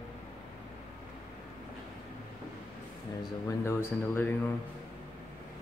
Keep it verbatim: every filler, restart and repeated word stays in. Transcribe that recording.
There's the windows in the living room.